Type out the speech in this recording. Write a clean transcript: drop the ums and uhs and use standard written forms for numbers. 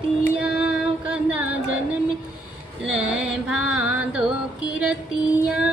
कान्हा जन्म ले भादो की रतिया।